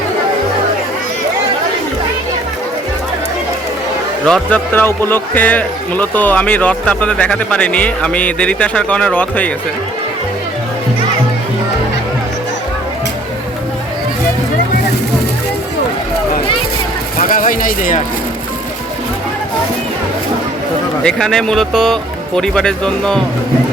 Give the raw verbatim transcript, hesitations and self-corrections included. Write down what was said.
রথযাত্রা উপলক্ষে মূলত আমি রথটা আপনাদের দেখাতে পারিনি, আমি দেরিতে আসার কারণে রথ হয়ে গেছে। ফাঁকা ভাই নাই দেয়া। এখানে মূলত পরিবারের জন্য।